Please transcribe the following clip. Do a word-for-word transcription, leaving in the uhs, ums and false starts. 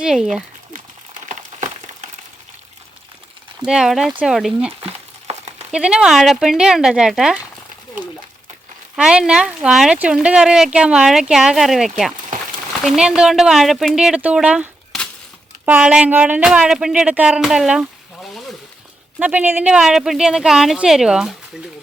ചെയ്യ. ഇത് അവിടെ വെച്ച് ഒടിഞ്ഞ്. ഇതിന് വാഴപ്പിണ്ടി ഉണ്ടോ ചേട്ടാ? ആ എന്നാ വാഴ ചുണ്ട് കറി വെക്കാം, വാഴയ്ക്കാ കറി വെക്കാം. പിന്നെ എന്തുകൊണ്ട് വാഴപ്പിണ്ടി എടുത്തുകൂടാ? പാളയങ്കോടന്റെ വാഴപ്പിണ്ടി എടുക്കാറുണ്ടല്ലോ. എന്നാ പിന്നെ ഇതിന്റെ വാഴപ്പിണ്ടി ഒന്ന് കാണിച്ചു തരുമോ?